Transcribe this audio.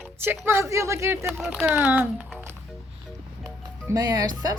Çıkmaz yola girdi Furkan. Meğersem